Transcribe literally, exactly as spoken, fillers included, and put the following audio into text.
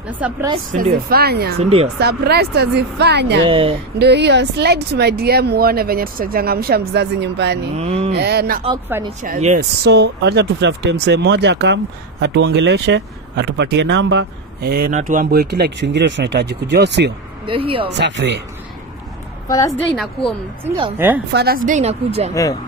Na surprise Si ndio? Tutazifanya. Si ndio? Surprise tutazifanya. Yeah. Ndio hiyo, slide to my D M uone venye tutachangamsha mzazi nyumbani. Mm. Eh, na Oak Furnitures. Yes, so acha tutafute msee mmoja akam atuongeleshe, atupatie namba eh, na tuambue kila kitu kingine tunahitaji kujua, sio? Ndio hiyo. Safi. Father's Day inakuwa, si ndio? Eh? Father's Day inakuja. Eh.